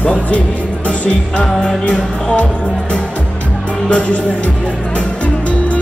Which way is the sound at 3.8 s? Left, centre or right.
Left.